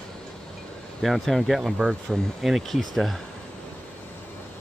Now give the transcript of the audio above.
Downtown Gatlinburg from Anakeesta.